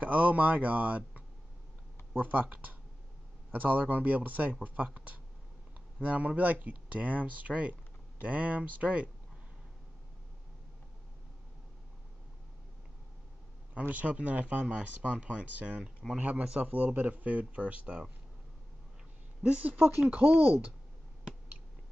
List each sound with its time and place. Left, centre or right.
0.0 s speech: right
6.0 s speech: right
13.7 s speech: right
19.4 s speech: right
20.2 s speech: right